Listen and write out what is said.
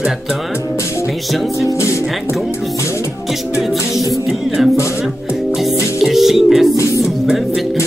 La terre, ben j'en suis venu à la conclusion que je peux dire juste une affaire, pis c'est que j'ai assez souvent fait.